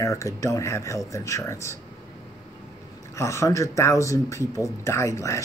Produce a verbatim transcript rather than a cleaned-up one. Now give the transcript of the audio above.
America don't have health insurance. A hundred thousand people died last